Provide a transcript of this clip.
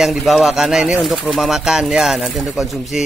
Yang dibawa karena ini untuk rumah makan ya, nanti untuk konsumsi.